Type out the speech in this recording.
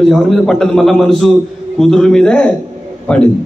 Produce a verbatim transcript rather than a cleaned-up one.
ఎవరి మీద పడ్డది? మళ్ళా మనసు కూతురుల మీదే పడింది.